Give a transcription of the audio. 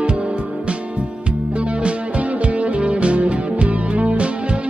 (no speech)